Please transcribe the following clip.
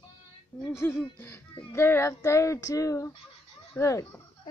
They're up there too. Look.